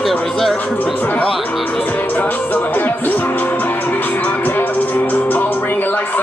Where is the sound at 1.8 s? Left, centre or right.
Left.